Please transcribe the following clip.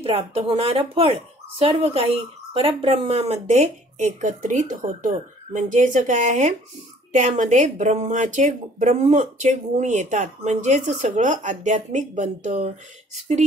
प्राप्त होणारं फळ सर्व काही परब्रह्मामध्ये एकत्रित होतं. म्हणजेच काय आहे, त्यामध्ये ब्रह्मचे गुण येतात, म्हणजेच सगळं आध्यात्मिक बनतं.